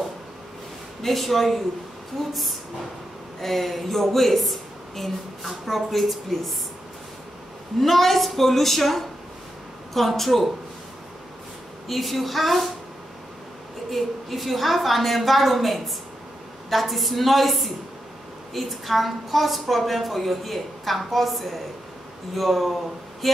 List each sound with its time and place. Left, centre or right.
1.0 s a woman's voice: centre
3.3 s a woman's voice: centre
7.8 s a woman's voice: centre
11.9 s a woman's voice: centre
13.8 s a woman's voice: centre
23.2 s a sound: centre